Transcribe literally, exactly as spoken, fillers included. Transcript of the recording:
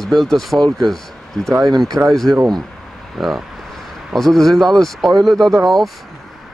Bild des Volkes, die drehen im Kreis herum. Ja. Also das sind alles Eulen da drauf.